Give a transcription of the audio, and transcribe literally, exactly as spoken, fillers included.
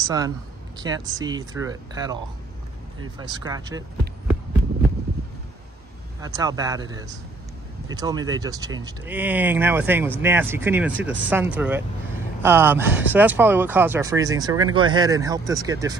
Sun, can't see through it at all. If I scratch it, that's how bad it is. They told me they just changed it. Dang, that thing was nasty. Couldn't even see the sun through it. Um, so that's probably what caused our freezing. So we're gonna go ahead and help this get defrosted.